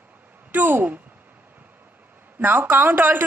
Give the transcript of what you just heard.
2. Now count all